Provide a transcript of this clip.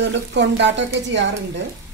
അതുകൊണ്ട് കൊണ്ടാട്ടമൊക്കെ ചെയ്യാറുണ്ട്.